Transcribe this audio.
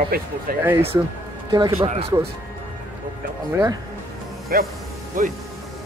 O pescoço aí. É isso. Quem vai quebrar o pescoço? A mulher? Oi.